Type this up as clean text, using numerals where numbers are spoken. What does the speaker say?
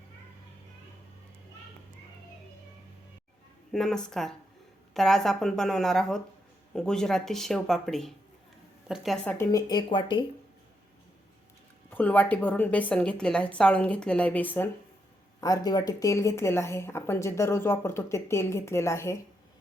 नमस्कार, तर आज आपण बनवणार आहोत गुजराती शेवपापडी. तर त्यासाठी मी एक वाटी फुलवाटी भरून बेसन घेतलेलं आहे, चाळून घेतलेलं आहे बेसन. अर्धी वाटी तेल घेतलेलं आहे, आपण जे दररोज वापरतो ते तेल घेतलेलं आहे.